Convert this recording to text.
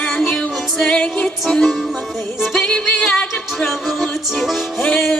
You would say it to my face. Baby, I got trouble with you. Hey.